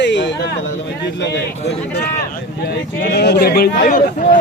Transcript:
उद्या.